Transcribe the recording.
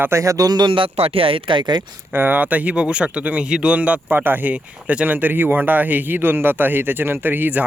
आता ह्या दोन दोन दात पाठी आहेत काय काय. आता ही बघू शकता तुम्ही, ही दोन दात पाट आहे. त्याच्यानंतर ही होंडा आहे, ही दोन दात आहे. त्याच्यानंतर ही.